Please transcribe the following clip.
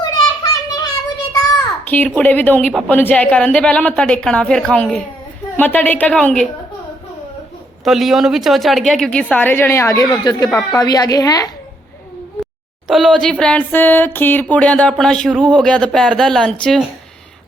खाने हैं मुझे तो। खीर पूड़े भी दूंगी, पापा ਨੂੰ ਜੈ ਕਰਨ ਦੇ, ਪਹਿਲਾਂ ਮੱਥਾ ਟੇਕਣਾ, ਫਿਰ ਖਾਉਂਗੇ। ਮੱਥਾ ਟੇਕ ਕੇ ਖਾਉਂਗੇ। तो लियो ਨੂੰ ਵੀ ਚੋ ਚੜ ਗਿਆ ਕਿਉਂਕਿ ਸਾਰੇ ਜਣੇ ਆ ਗਏ, ਭਵਜੋਤ ਕੇ ਪਾਪਾ ਵੀ ਆ ਗਏ हैं। तो ਲੋ ਜੀ ਫਰੈਂਡਸ, ਖੀਰ ਪੂੜਿਆਂ ਦਾ ਆਪਣਾ ਸ਼ੁਰੂ ਹੋ ਗਿਆ ਦੁਪਹਿਰ ਦਾ ਲੰਚ।